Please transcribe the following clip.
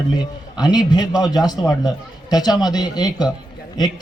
आणि भेदभाव जास्त वाढलं. त्याच्यामध्ये एक एक.